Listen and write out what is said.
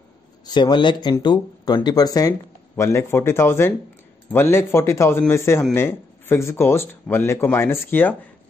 7 lakh into 20% 1,40,000। 1,40,000 में से हमने फिक्स्ड कॉस्ट 1 लाख को माइनस किया।